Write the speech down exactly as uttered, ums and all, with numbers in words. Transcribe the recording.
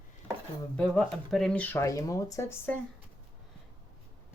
Вбива... Перемішаємо оце все.